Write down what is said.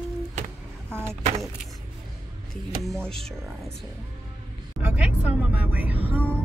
I get the moisturizer. Okay, so I'm on my way home.